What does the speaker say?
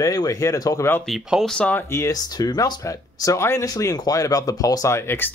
Today we're here to talk about the Pulsar ES2 mousepad. So I initially inquired about the Pulsar X2